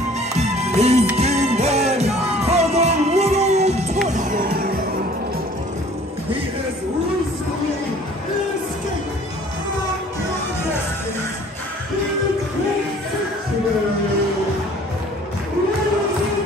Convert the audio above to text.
He's being led by the Little Tiger. He has recently escaped from Kowalski's Sanctuary. Ladies and